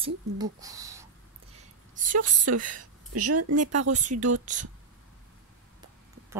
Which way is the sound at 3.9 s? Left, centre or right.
Right.